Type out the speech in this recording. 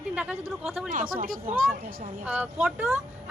একদিন দেখা যাচ্ছে দুটো কথা বলি, তখন থেকে ফোন, ফটো।